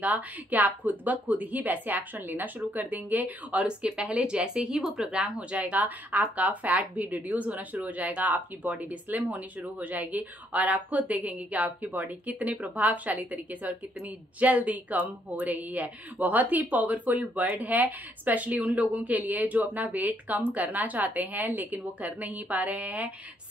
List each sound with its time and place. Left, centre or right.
0.0 s a woman's voice: right
3.6 s speech: centre
5.7 s a woman's voice: right